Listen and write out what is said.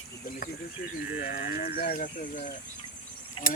কি করছি, কিন্তু আমার দেখা গেছে যে।